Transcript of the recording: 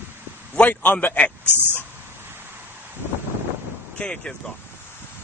Right on the X. King of Kids Golf.